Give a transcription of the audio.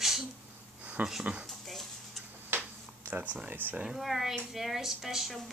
That's nice, eh? You are a very special.